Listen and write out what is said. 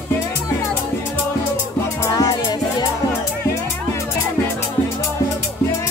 Ay, es cierto.